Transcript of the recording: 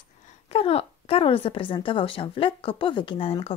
Karol zaprezentował się w lekko powyginanym